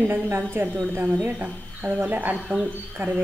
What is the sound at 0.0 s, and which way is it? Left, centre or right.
Speech, right.